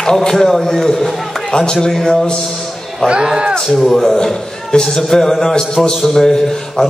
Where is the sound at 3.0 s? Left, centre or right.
Right.